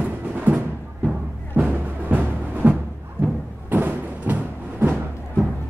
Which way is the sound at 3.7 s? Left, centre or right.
Right.